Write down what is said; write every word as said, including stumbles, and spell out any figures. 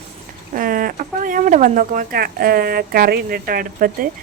അപ്പോൾ ഞാൻ ഇവിടെ വന്ന് നോക്കുമ്പോൾ കറി ഉണ്ട് കേട്ടോ അടുപ്പത്ത്.